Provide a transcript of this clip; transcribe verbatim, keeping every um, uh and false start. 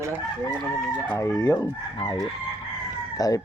Ayun. Ayun. Tayo.